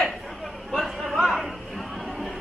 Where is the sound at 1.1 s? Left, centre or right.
Centre.